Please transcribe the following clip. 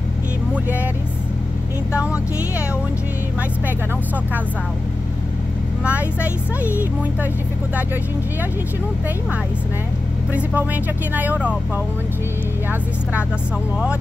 E mulheres. Então aqui é onde mais pega, não só casal. Mas é isso aí, muitas dificuldades hoje em dia a gente não tem mais, né? Principalmente aqui na Europa, onde as estradas são ótimas.